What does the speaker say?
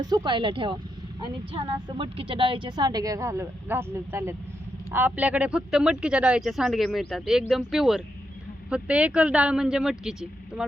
सुकायला ठेवा आणि छान असं मटकीच्या डाळीचे सांडगे घातले चालत. आपल्याकडे फक्त मटकीच्या डाळीचे सांडगे मिळतात, एकदम प्युअर. फक्त एकच डाळ म्हणजे मटकीची. तुम्हाला.